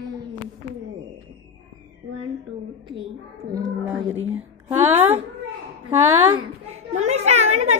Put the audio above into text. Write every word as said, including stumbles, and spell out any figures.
One two three लग रही है। हाँ हाँ। मम्मी, सावन।